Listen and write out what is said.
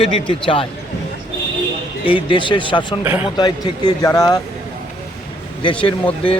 দিতে চায়, এই দেশের শাসন ক্ষমতায় থেকে যারা দেশের মধ্যে।